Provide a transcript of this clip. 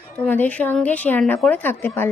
তোমাদের সঙ্গে শেয়ার না করে থাকতে পারলাম।